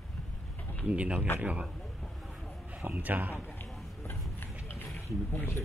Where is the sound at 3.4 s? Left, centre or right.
Left.